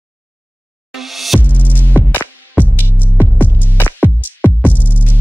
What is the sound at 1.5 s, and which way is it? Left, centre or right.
Music, left.